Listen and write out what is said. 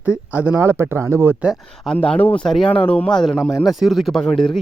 அதனால் பெற்ற அனுபவத்தை, அந்த அனுபவம் சரியான அனுபவமாக அதில் நம்ம என்ன சீர்தூக்கி பார்க்க வேண்டியது இருக்குது.